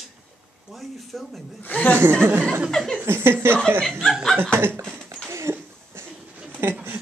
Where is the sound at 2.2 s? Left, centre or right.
Right.